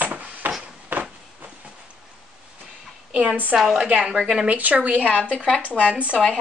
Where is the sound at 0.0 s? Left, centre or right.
Right.